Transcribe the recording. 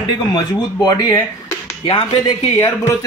को मजबूत बॉडी है। यहाँ पे देखिए एयर ब्रोच।